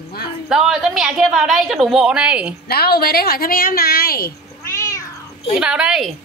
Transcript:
Rồi con mẹ kia vào đây cho đủ bộ này. Đâu về đây hỏi thăm em này. Đi vào đây.